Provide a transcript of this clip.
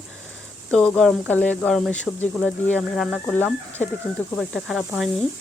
তো গরমকালে গরমের সবজিগুলো দিয়ে আমি রান্না করলাম, খেতে কিন্তু খুব একটা খারাপ হয়নি।